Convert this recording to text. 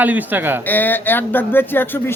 খালি 20 টাকা। এক ডাক বেচছি 120।